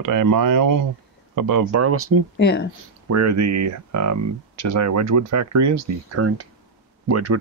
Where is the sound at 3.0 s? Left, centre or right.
Right.